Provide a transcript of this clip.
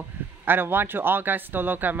I don't want you all guys to look at